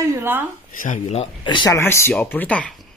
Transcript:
雨了，下雨了，下的还小，不是大。